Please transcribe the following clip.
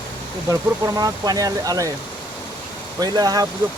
तो भरपूर प्रमाणात पाणी आलं आहे. पहिला हा जो.